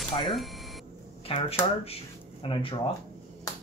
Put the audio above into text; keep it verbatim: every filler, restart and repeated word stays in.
Tire, countercharge, and I draw.